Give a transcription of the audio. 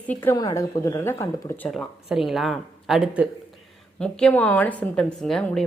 சீக்கிரமாக நடக்க போகுதுன்றதை கண்டுபிடிச்சிடலாம். சரிங்களா? அடுத்து முக்கியமான சிம்டம்ஸுங்க, உங்களுடைய.